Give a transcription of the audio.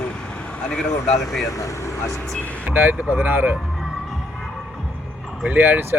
അനുഗ്രഹം ഉണ്ടാകട്ടെ എന്ന് ആശംസിക്കുന്നു. 2016 വെള്ളിയാഴ്ച.